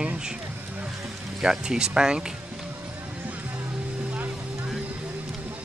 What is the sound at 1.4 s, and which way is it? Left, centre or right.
Speech, centre.